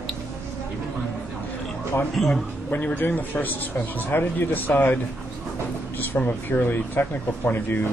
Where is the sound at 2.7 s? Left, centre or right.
Left.